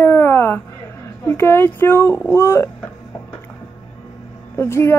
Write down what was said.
You guys don't want. If you